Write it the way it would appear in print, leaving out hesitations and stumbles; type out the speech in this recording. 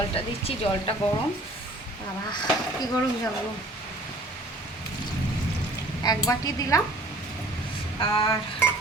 জলটা দিচ্ছি, জলটা গরম, বাবা কি গরম জল গো। এক বাটি দিলাম। আর